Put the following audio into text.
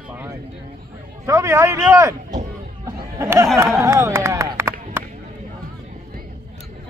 Toby, how you doing? Hell yeah.